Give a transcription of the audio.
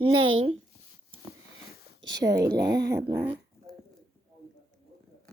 Name. Şöyle hemen.